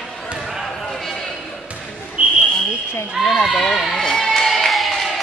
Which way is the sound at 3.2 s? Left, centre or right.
Centre.